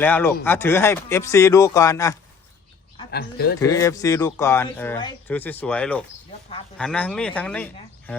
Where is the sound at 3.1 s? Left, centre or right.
Left.